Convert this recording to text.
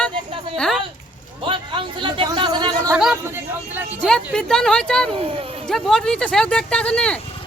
হ্যাঁ, এখন যে বিদ্যান হয়েছে, যে ভোট নিচ্ছে সেও দেখতে আসে না।